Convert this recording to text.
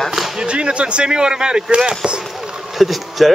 Eugene, it's on semi-automatic. Relax.